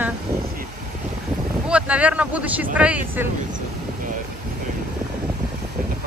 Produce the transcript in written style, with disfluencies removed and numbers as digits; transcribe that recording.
Вот, наверное, будущий строитель.